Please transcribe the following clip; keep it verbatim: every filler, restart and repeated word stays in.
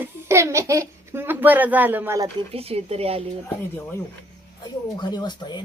मी बरं झालं मला ती पिशवी तरी आली होती. अरे देवा, अयो अयो, खाली बसता.